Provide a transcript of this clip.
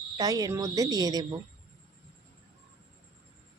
তাই এর মধ্যে দিয়ে দেব।